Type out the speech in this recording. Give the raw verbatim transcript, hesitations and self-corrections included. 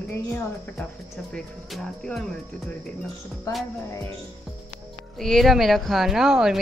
गई है और फटाफट से ब्रेकफास्ट बनाती हूँ और मिलती हूँ थोड़ी देर में आपसे। Bye bye. तो ये रहा मेरा खाना और।